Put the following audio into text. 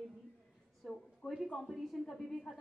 भी। सो कोई भी कंपटीशन कभी भी ख़त्म।